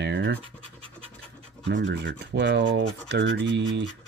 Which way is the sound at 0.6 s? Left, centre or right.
Right.